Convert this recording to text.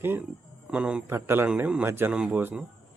మనం పెట్టాలండి మధ్యాహ్నం భోజనం.